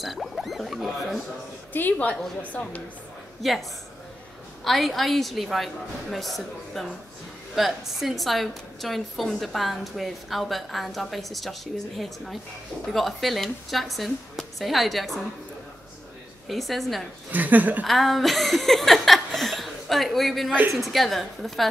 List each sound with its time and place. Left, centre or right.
0.0 s a sound: centre
1.7 s a woman's voice: left
3.4 s a woman's voice: centre
4.6 s a woman's voice: centre
16.4 s a woman's voice: centre
17.3 s speech: right
17.8 s a woman's voice: centre